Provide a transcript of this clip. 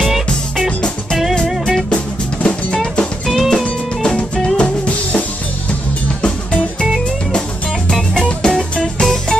(no speech)